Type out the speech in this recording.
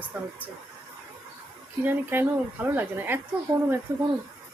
হচ্ছে, কি জানি কেন ভালো লাগছে না, এত গরম এত গরম।